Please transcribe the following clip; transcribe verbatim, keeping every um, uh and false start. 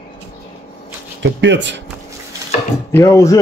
Капец. Я уже.